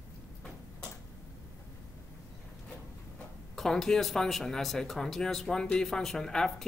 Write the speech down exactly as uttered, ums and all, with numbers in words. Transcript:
Continuous function as a continuous one D function f.